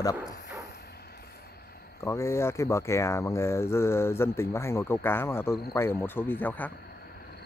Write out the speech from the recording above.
Đập có cái bờ kè mà người dân tỉnh vẫn hay ngồi câu cá mà tôi cũng quay ở một số video khác.